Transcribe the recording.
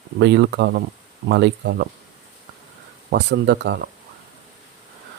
வெயில் காலம், மழைக்காலம், வசந்த காலம்.